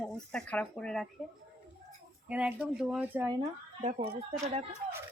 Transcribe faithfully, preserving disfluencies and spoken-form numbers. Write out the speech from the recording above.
অবস্থা খারাপ করে রাখে, এখানে একদম ধোয়া যায় না। দেখো অবস্থাটা দেখো।